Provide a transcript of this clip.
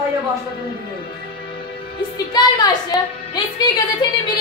Ile başladığını biliyoruz. İstiklal Marşı resmi gazetenin.